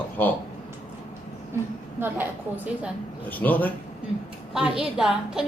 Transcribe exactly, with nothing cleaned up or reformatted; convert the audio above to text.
Hot. Mm, not like a cool season. It's not, eh? Mm. Try eat the can.